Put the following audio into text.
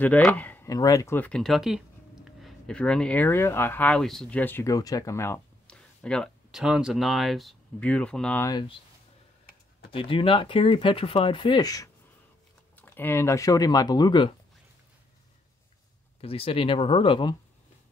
Today in Radcliff, Kentucky. If you're in the area, I highly suggest you go check them out. They got tons of knives, beautiful knives. But they do not carry petrified fish. And I showed him my beluga because he said he never heard of them.